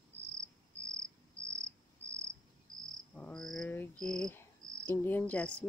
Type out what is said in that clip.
और ये Indian jasmine.